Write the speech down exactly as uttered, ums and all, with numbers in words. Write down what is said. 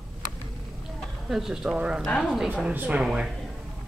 That's just all around nasty. Tell him to swim away.